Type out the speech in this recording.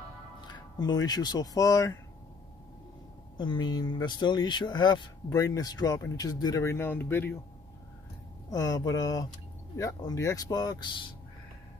No issue so far. I mean, that's the only issue I have, brightness drop, and it just did it right now in the video. Yeah, on the Xbox.